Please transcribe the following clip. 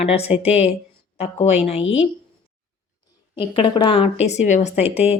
Orders అయితే తక్కువైనాయి. ఇక్కడ కూడా ఆర్టీసీ వ్యవస్థ అయితే.